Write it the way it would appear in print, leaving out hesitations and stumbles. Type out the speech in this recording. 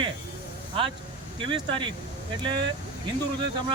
આજ 23 તારીખ એટલે હિન્દુ હૃદય સમ્રાટ.